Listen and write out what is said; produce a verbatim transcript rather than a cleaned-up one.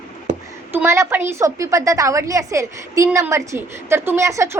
तुम्हाला पण ही सोपी पद्धत आवडली असेल तीन नंबरची, तर तुम्ही असं.